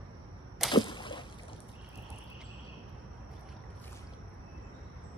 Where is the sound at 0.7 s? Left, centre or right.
Centre.